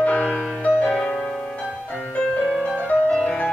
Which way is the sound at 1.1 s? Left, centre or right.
Centre.